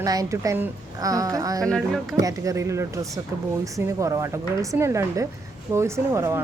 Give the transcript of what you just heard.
9 to 10 ആ ഒരു കാറ്റഗറിയിലുള്ള ഡ്രസ്സൊക്കെ ബോയ്സിന് കുറവാട്ടോ. ഗേൾസിനെല്ലാം ഉണ്ട്, ബോയ്സിന് കുറവാണ്.